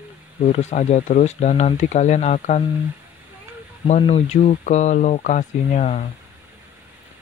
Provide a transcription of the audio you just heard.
Lurus aja terus dan nanti kalian akan menuju ke lokasinya.